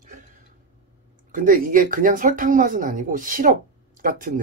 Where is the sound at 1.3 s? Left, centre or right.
Right.